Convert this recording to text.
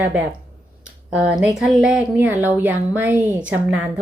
แบบ ในขั้นแรกเนี่ยเรายังไม่ชำนาญ